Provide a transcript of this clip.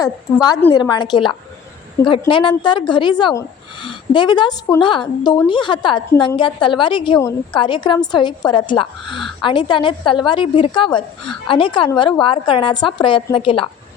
वाद निर्माण केला. घटनेनंतर घरी जाऊन देविदास पुन्हा दोन्ही हातात नंग्या तलवारी घेऊन कार्यक्रमस्थळी परतला आणि त्याने तलवारी भिरकावत अनेकांवर वार करण्याचा प्रयत्न केला.